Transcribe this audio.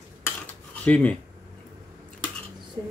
Simi.